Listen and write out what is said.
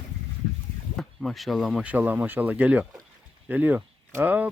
Maşallah maşallah maşallah geliyor. Geliyor. Hop.